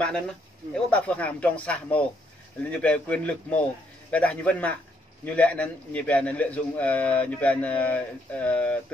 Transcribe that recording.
Mă anŭn mơ̆n. Ih ƀuh bà Phương Hằng mdrŏng sah mâo, ñu pia quyền lực mâo. Ƀiădah ñu vẫn mă. Ñu lĕ anŭn, ñu pia anŭn lợi dụng, ñu pia anŭn